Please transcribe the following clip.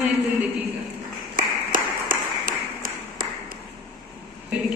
है जिंदगी का।